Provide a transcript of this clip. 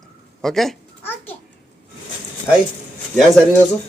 Okay. Hi, ഞാൻ സരു Joseph.